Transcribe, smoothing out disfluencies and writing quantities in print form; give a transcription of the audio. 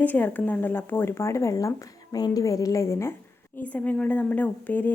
ചേർക്കുന്നുണ്ടല്ലോ, അപ്പോൾ ഒരുപാട് വെള്ളം വേണ്ടി വരില്ല ഇതിന്. ഈ സമയം കൊണ്ട് നമ്മുടെ ഉപ്പേരി.